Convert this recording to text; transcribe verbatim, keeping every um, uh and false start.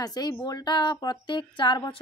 সেই বোলটা প্রত্যেক চার বছর।